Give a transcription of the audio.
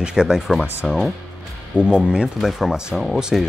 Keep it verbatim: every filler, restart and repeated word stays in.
A gente quer dar informação, o momento da informação, ou seja,